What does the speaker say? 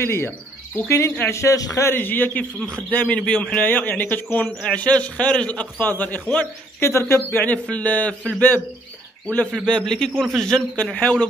داخلية، وكاينين اعشاش خارجية كيف مخدامين بهم حنايا، يعني كتكون اعشاش خارج الاقفاص الاخوان، كتركب يعني في الباب ولا في الباب اللي كيكون في الجنب، كنحاولوا.